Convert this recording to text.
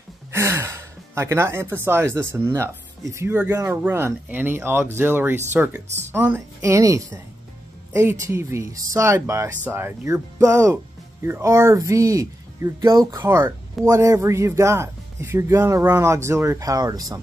I cannot emphasize this enough. If you are going to run any auxiliary circuits on anything, ATV, side-by-side, your boat, your RV, your go-kart, whatever you've got, if you're going to run auxiliary power to something,